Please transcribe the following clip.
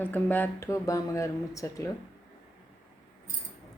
Welcome back to బామ్మగారి ముచ్చట్లు.